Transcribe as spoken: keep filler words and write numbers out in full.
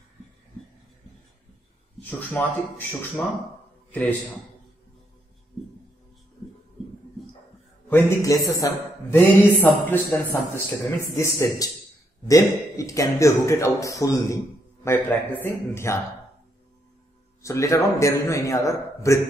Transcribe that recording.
Shukshmati Shukshma Klesha. When the kleshas are very subtlest than subtlest level, means this stage, then it can be rooted out fully by practicing dhyana. So later on there will be no any other vritti.